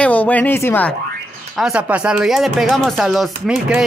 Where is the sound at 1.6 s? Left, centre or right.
Centre.